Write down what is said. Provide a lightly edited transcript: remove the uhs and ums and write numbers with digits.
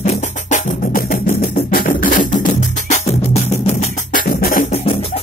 (no speech)